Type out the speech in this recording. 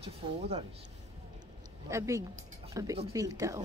To four, that is. A big, big that.